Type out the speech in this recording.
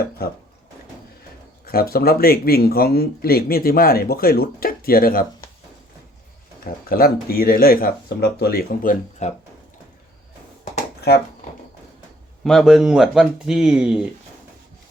ครับ ครับสำหรับเลขวิ่งของเลขมีที่มาเนี่ยบ่เคยหลุดจักเทียเด้อครับ ครับการันตีได้เลยครับสำหรับตัวเลขของเพิ่นครับ ครับ มาเบิ่งงวดวันที่